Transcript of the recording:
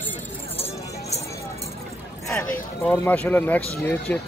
और माशाल्लाह नेक्स्ट ये चेक।